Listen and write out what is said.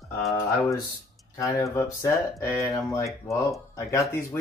I was kind of upset, and I'm like, well, I got these